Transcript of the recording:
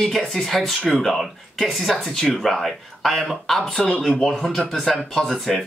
He gets his head screwed on, gets his attitude right, I am absolutely 100% positive.